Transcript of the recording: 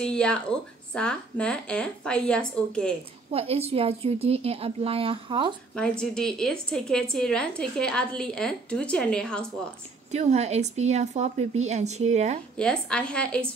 3 year old, sir, man, and 5 years old girl. What is your duty in applying house? My duty is take care children, take care elderly, and do general housework. Do you have experience for baby and children? Yes, I have.